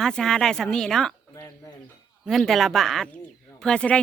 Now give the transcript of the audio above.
เฮาสิหาได้ส่ำนี้เนาะ แม่นแม่น เงินแต่ละบาท เพื่อสิได้